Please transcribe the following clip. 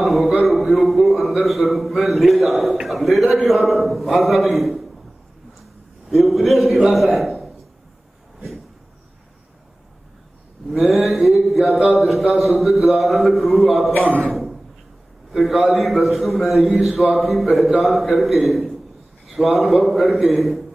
होकर उपयोग को अंदर स्वरूप में ले जा। अब ले जा की भाषा भी है, ये उपदेश की भाषा है। मैं एक ज्ञाता दृष्टा शुद्ध चिदानंद प्रभु आत्मा हूँ। त्रिकाली वस्तु में ही स्व की पहचान करके, स्वानुभव करके।